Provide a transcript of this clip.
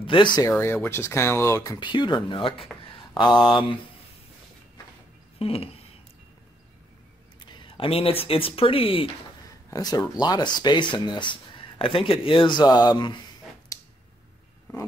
This area, which is kind of a little computer nook. I mean, it's pretty, there's a lot of space in this. I think it is, I don't